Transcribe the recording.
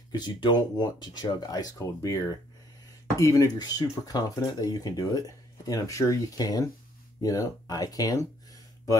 Because you don't want to chug ice cold beer, even if you're super confident that you can do it. And I'm sure you can, you know, I can. But